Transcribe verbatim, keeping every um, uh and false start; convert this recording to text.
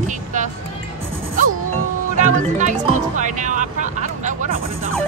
Keep the, oh, that was a nice multiplier. Now, I probably, I don't know what I would have done with